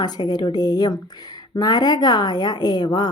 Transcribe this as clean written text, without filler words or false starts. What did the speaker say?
നാശകരുടെയും നരകായ ഏവ.